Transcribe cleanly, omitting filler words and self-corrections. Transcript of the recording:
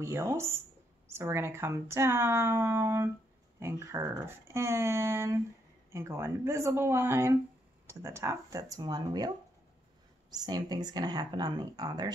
Wheels. So we're gonna come down and curve in and go invisible line to the top. That's one wheel. Same thing's gonna happen on the other